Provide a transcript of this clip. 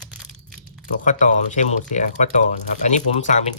ตัวข้อต่อไม่ใช่หมุดเสียข้อต่อนะครับ อันนี้ผมสั่งเป็น